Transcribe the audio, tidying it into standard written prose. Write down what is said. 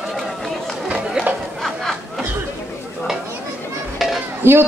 Io.